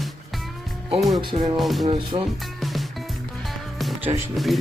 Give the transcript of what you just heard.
O mu yoksa benim aldığım en son? Bakacağım şimdi. Bir.